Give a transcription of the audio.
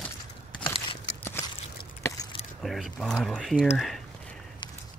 There's a bottle here.